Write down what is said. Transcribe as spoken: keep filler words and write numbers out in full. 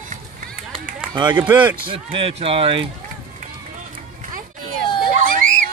All right, good pitch. Good pitch, Ari.